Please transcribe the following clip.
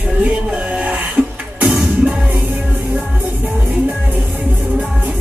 เลี่ยงเลย